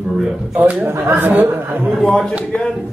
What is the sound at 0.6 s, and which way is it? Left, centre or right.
Speech, right.